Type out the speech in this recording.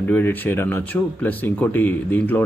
Undivided share అనొచ్చు. Plus ఇంకోటి దీంట్లో.